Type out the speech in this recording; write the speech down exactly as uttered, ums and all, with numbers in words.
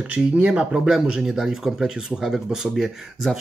Czyli nie ma problemu, że nie dali w komplecie słuchawek, bo sobie zawsze